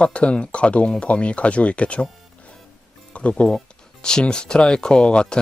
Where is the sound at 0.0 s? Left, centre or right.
Left.